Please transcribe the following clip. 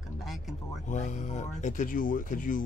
And back and forth, back and forth. And could you